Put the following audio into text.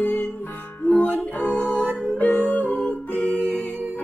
Nguồn ơn đức tin.